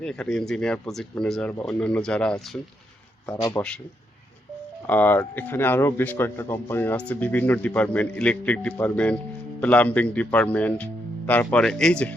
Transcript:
এখানে engineer, project manager বা অন্যান্য যারা আছেন তারা বসেন। আর এখানে আরও বেশ কয়েকটা কোম্পানি আছে, বিভিন্ন department, electric department, plumbing department, তারপরে এই যে।